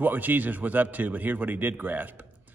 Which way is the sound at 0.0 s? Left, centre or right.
Right.